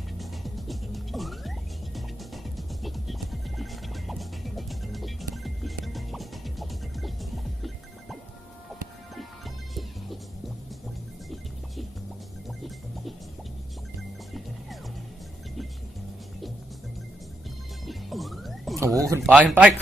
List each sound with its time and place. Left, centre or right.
0.2 s music: centre
12.4 s music: centre
17.8 s music: centre
18.9 s speech: centre